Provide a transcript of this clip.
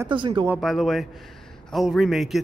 That doesn't go up, by the way, I'll remake it.